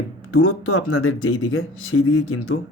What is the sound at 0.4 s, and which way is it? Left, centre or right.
Speech, left.